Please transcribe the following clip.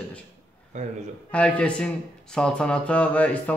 Aynen hocam. Herkesin saltanata ve İstanbul